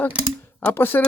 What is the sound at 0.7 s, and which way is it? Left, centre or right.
Speech, left.